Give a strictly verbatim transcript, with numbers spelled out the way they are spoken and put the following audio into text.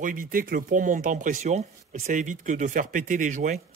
Pour éviter que le pont monte en pression, et ça évite que de faire péter les joints.